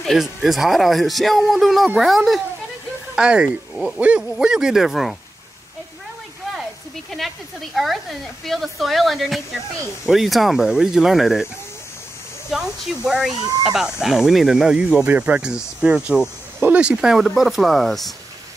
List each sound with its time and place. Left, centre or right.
0.0 s speech: centre
3.2 s speech: centre
7.7 s speech: centre
12.4 s speech: centre